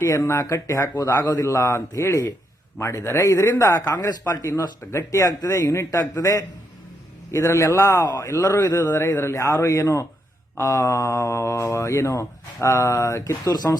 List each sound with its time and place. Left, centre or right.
0.3 s speech: left